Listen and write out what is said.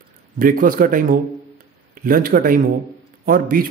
Breakfast का time हो, lunch का टाइम हो और बीच।